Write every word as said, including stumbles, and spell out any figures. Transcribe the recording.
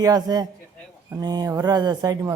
છે અને વરરાજા સાઈડમાં.